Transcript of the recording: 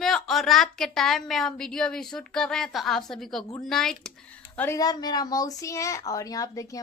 और रात के टाइम में हम वीडियो भी शूट कर रहे हैं, तो आप सभी को गुड नाइट। और इधर मेरा मौसी है और यहाँ पे देखिए।